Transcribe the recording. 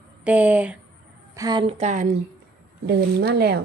แต่ผ่านการเดินมาแล้ว